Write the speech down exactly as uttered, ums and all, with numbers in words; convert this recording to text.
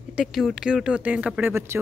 इतने cute cute होते हैं कपड़े बच्चों।